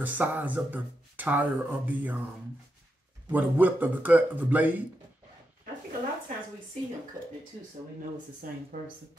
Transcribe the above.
The size of the tire of the, well, the width of the cut of the blade. I think a lot of times we see him cutting it too, so we know it's the same person.